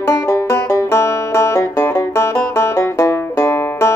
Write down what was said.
(no speech)